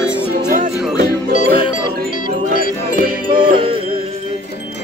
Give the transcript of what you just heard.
Mawimbo, mawimbo, mawimbo.